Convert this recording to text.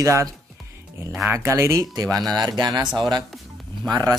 En la Gallery te van a dar ganas ahora más.